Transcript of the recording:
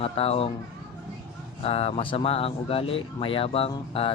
Taong masama ang ugali, mayabang at